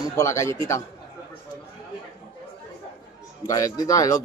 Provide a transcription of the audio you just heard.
Vamos por la galletita. Galletita del otro.